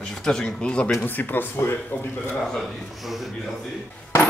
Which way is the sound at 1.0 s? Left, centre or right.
Left.